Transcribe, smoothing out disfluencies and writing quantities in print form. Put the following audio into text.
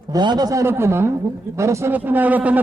യാഗശാലയ്ക്കുള്ളിൽ ദർശനത്തിനായി എത്തുന്ന.